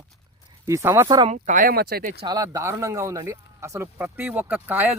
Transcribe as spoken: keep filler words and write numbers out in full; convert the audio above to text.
ఈ సంవత్సరం కాయ మచ్చ అయితే చాలా దారుణంగా ఉందండి. అసలు ప్రతి ఒక్క కాయ.